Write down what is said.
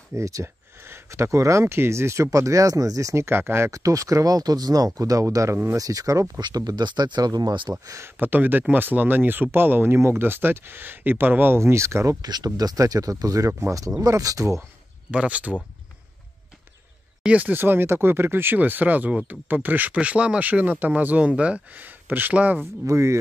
Видите? В такой рамке здесь все подвязано, здесь никак. А кто вскрывал, тот знал, куда удары наносить в коробку, чтобы достать сразу масло. Потом, видать, масло на низ упало, он не мог достать и порвал вниз коробки, чтобы достать этот пузырек масла. Воровство. Воровство. Если с вами такое приключилось, сразу вот пришла машина, там Озон, да, пришла, вы